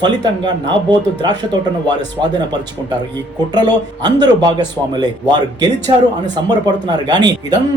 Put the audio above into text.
ఫలితంగా నాబోతు ద్రాక్ష తోటను వారు స్వాధీనపరుచుకుంటారు. ఈ కుట్రలో అందరూ భాగస్వాములే. వారు గెలిచారు అని సంబరపడుతున్నారు. కానీ ఇదంతా